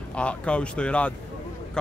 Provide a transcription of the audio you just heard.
A kao i što je rad.